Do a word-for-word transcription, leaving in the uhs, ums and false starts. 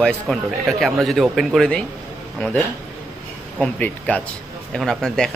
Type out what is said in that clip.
Voice control, এটাকে আমরা যদি ওপেন করে দিই, আমাদের কমপ্লিট কাজ। এখন আপনার দেখা।